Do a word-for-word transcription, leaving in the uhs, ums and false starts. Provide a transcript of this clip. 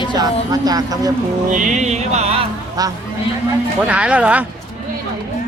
จากมาจากชัยภูมิ อ่ะ คนหายแล้วเหรอ?